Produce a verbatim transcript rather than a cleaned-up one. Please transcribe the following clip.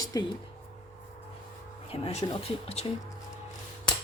Değil. Hemen şöyle atayım, açayım.